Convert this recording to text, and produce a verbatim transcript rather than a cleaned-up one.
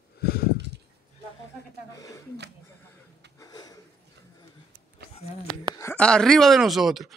La cosa que están aquí, ¿quién es esa? Arriba de nosotros.